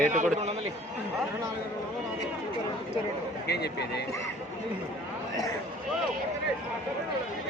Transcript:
Rate కూడా. ఇంకేం చెప్పేది?